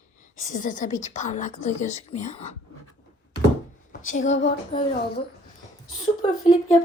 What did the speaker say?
Sizde tabii ki parlaklığı gözükmüyor ama. Checkerboard böyle oldu. Super flip.